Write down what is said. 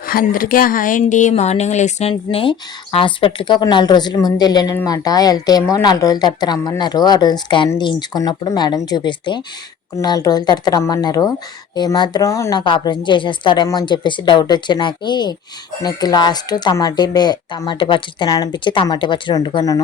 అందరికీ హాయ్ అండి. మార్నింగ్ లేచిన వెంటనే హాస్పిటల్కి ఒక 4 రోజుల ముందు వెళ్ళాను అనమాట. వెళ్తే ఏమో 4 రోజుల తర్వాత రమ్మన్నారు. ఆ రోజు స్కాన్ తీయించుకున్నప్పుడు మేడం చూపిస్తే 4 రోజుల తర్వాత రమ్మన్నారు. ఏమాత్రం నాకు ఆపరేషన్ చేసేస్తారేమో అని చెప్పేసి డౌట్ వచ్చి నాకు లాస్ట్ టమాటీ పచ్చడి తినాలనిపించి టమాటీ పచ్చడి వండుకున్నాను.